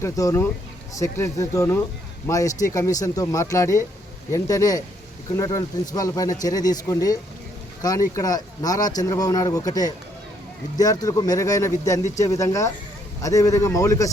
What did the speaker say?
కలెక్టర్తోనూ సెక్రటరీతోనూ మా ఎస్టీ కమిషన్తో మాట్లాడి వెంటనే ఇక్కడ ఉన్నటువంటి ప్రిన్సిపాల్ పైన చర్య తీసుకోండి. కానీ ఇక్కడ నారా చంద్రబాబు నాయుడు ఒకటే, విద్యార్థులకు మెరుగైన విద్య అందించే విధంగా, అదేవిధంగా మౌలిక.